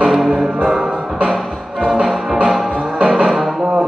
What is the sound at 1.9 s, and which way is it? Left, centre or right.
Music, centre.